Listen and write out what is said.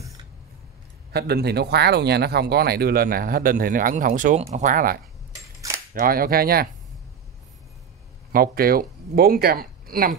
Hết đinh thì nó khóa luôn nha, nó không có này đưa lên nè, hết đinh thì nó ấn không xuống, nó khóa lại. Rồi ok nha. 1.450.000.